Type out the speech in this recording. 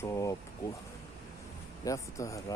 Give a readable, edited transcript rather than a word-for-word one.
Шопку для фотографій.